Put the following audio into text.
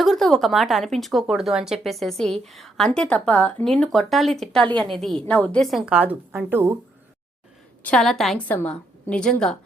నలుగురితో ఒక మాట అనిపించుకోకూడదు అని చెప్పేసేసి, అంతే తప్ప నిన్ను కొట్టాలి తిట్టాలి అనేది నా ఉద్దేశం కాదు అంటూ, చాలా thanks అమ్మా, నిజంగా.